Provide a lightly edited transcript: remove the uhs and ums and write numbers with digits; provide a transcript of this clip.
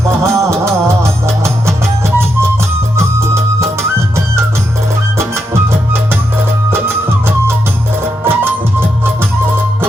মালা।